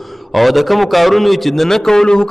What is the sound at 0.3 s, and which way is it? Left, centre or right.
A man's voice, centre.